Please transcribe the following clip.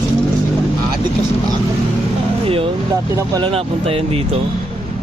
Adik kasi ako. Ayun, dati na pala napunta yan dito.